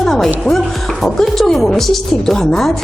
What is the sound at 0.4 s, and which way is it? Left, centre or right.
A woman's voice, centre.